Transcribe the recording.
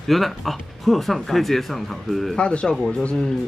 有那啊，会有上可以直接上场，是不是？它的效果就是。